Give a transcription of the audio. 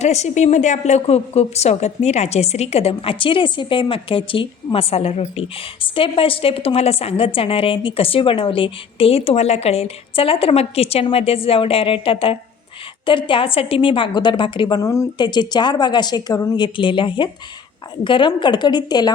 रेसिपीमध्ये आपलं खूप खूप स्वागत. मी राजश्री कदम. आजची रेसिपी आहे मक्याची मसाला रोटी. Step by step तुम्हाला सांगत जाणार आहे, मी कशी बनवले ते तुम्हाला कळेल. चला तर मग किचनमध्येच जाऊ डायरेक्ट आता. तर त्यासाठी मी अगोदर भाकरी बनवून त्याचे 4 भाग असे करून घेतलेले आहेत. गरम कडकडीत तेला.